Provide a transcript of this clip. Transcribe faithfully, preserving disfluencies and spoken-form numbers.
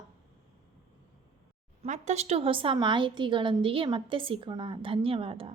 ಮತ್ತಷ್ಟು ಹೊಸ ಮಾಹಿತಿಗಳೊಂದಿಗೆ ಮತ್ತೆ ಸಿಗೋಣ. ಧನ್ಯವಾದ.